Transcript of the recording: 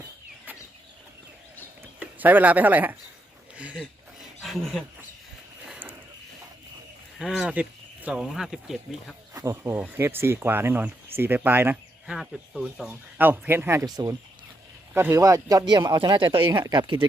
ใช้เวลาไปเท่าไหร่ฮะ 52 57วิครับ โอ้โห pace 4กว่าแน่นอน4ไปปลายๆนะ 5.02 เอา pace 5.0 ก็ถือว่ายอดเยี่ยมเอาชนะใจตัวเองฮะกับกิจ